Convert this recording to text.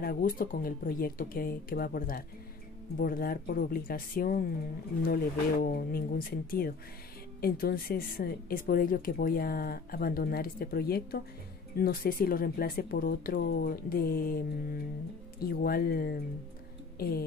A gusto con el proyecto que va a bordar. Bordar por obligación no le veo ningún sentido. Entonces es por ello que voy a abandonar este proyecto. No sé si lo reemplace por otro de igual.